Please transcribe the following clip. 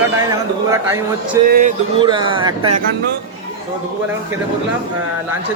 Time এখন দুপুরবেলা time হচ্ছে দুপুর 1:51। তো দুপুরবেলা এখন খেতে বসলাম লাঞ্চের।